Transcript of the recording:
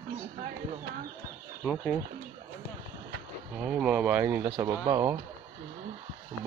Okay. Ay, mga bahay nila sa baba, oh.